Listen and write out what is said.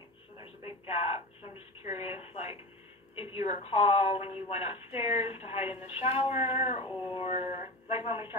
So there's a big gap. So I'm just curious, like, if you recall when you went upstairs to hide in the shower or... Like when we started.